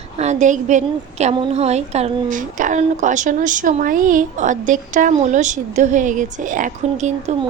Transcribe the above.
দেখবেন কেমন হয়, কারণ কষানোর সময়ই অর্ধেকটা মূলো সিদ্ধ হয়ে গেছে। এখন কিন্তু।